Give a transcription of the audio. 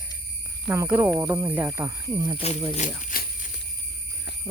നമുക്ക് റോഡൊന്നുമില്ല കേട്ടോ, ഇങ്ങനത്തെ ഒരു വഴിയാണ്.